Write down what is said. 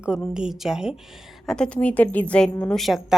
करून घ्यायची आहे. आता तुम्ही इथे डिझाईन म्हणू शकता.